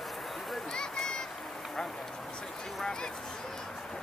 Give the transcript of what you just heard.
Roundheads. Say two roundheads.